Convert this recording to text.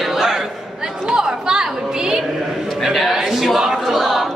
Earth. A dwarf I would be. And as he walked along,